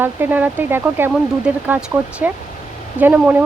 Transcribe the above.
নাড়াতে নাড়াতেই দেখো কেমন দুধের কাজ করছে, যেন মনে।